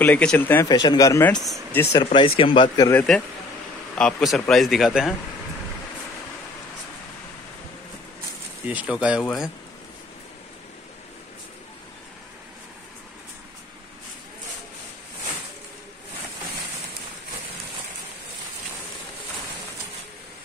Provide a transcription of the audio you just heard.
लेके चलते हैं फैशन गारमेंट्स, जिस सरप्राइज़ की हम बात कर रहे थे आपको सरप्राइज़ दिखाते हैं। ये स्टॉक आया हुआ है।